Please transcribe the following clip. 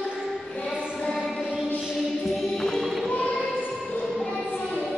Раз, два, три, четыре, пять. И потянем.